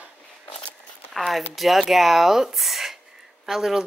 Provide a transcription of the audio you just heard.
I've dug out my little